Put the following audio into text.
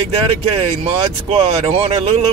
Daddy Kane, Mod Squad, Honolulu.